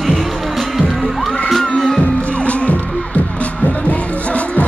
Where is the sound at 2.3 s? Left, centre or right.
Left.